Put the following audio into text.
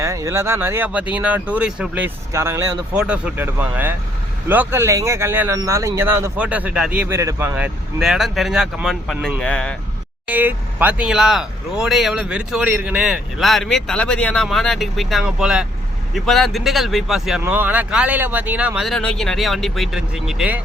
இதில் தான் நிறையா பார்த்தீங்கன்னா டூரிஸ்ட் பிளேஸ்காரங்களே வந்து ஃபோட்டோ ஷூட் எடுப்பாங்க. லோக்கலில் எங்கே கல்யாணம் இருந்தாலும் இங்கே தான் வந்து ஃபோட்டோ ஷூட் அதிக பேர் எடுப்பாங்க. இந்த இடம் தெரிஞ்சால் கமெண்ட் பண்ணுங்க. பார்த்தீங்களா ரோடே எவ்வளோ வெறிச்சோடி இருக்குன்னு. எல்லாருமே தளபதி அண்ணா மாநாட்டுக்கு போயிட்டாங்க போல. இப்போதான் திண்டுக்கல் பைபாஸ் ஏறணும். ஆனால் காலையில் பார்த்தீங்கன்னா மதுரை நோக்கி நிறைய வண்டி போயிட்டு இருந்துச்சு இங்கிட்டு.